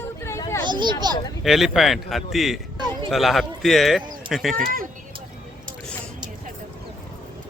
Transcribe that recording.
Elephant, हत्ती. चला, हत्ती आहे.